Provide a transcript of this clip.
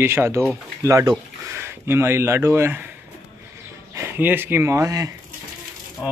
ये शादो लाडो, ये हमारी लाडो है, ये इसकी माँ है।